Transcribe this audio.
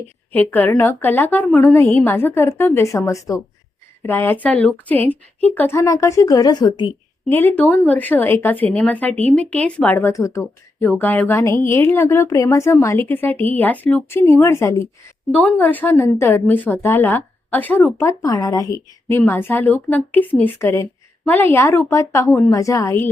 हे करणं कलाकार म्हणूनही माझं कर्तव्य समजतो. रायाचा लुक चेंज ही कथानकाची गरज होती. गेली 2 वर्ष एका सिनेमासाठी मी केस वाढवत होतो. योगायोगाने येड लागलं प्रेमाचं मालिकेसाठी याच लुकची निवड झाली. 2 वर्षानंतर मी स्वतःला अशा रूपात पाहणार आहे. मी माझा लुक नक्कीच मिस करेन. मला या रूपात पाहून माझ्या आईला.